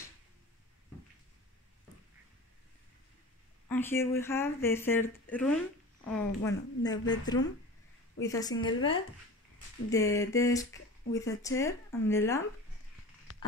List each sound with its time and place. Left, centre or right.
3.6 s speech: centre
8.5 s speech: left
9.8 s speech: centre